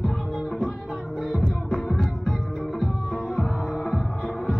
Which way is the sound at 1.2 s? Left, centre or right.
Centre.